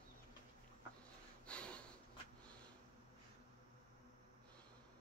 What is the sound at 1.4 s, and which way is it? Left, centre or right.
Snort, centre.